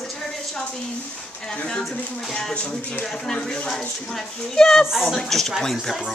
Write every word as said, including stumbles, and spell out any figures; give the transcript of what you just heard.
Target shopping, and I found something for my dad, and for you guys, and I realized when I paid, Yes! I'll make I left my just a plain driver's pepperoni.